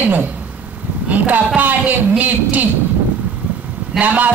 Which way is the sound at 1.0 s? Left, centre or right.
Right.